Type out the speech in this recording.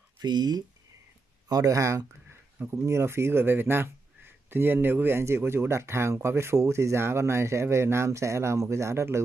Phí order hàng cũng như là phí gửi về Việt Nam. Tuy nhiên nếu quý vị anh chị cô chú đặt hàng qua Viết Phú thì giá con này sẽ về Việt Nam sẽ là một cái giá rất là.